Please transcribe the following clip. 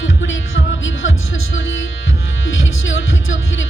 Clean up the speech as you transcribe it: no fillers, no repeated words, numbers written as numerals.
কুকুরে খাওয়া বীভৎস শরীর ভেসে ওঠে চোখের।